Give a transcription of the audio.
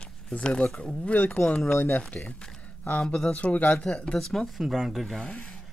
Because they look really cool and really nifty. But that's what we got this month from Darn Good Yarn.